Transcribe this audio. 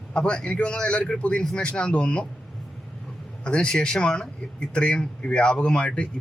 അപ്പോൾ എനിക്ക് തോന്നുന്നത് എല്ലാവർക്കും ഒരു പുതിയ ഇൻഫർമേഷൻ ആണെന്ന് തോന്നുന്നു. അതിനുശേഷമാണ് ഇത്രയും വ്യാപകമായിട്ട്.